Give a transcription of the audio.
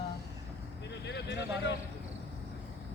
내려 내려 내려 내려.